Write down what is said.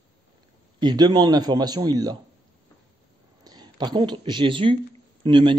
Il demande l'information, il l'a. Par contre, Jésus ne